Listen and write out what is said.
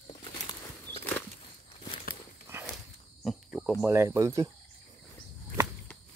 Chú con bờ lè bự chứ.